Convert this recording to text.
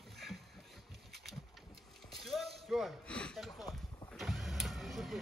Все? Все, колесо.